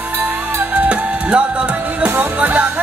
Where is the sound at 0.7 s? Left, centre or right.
Right.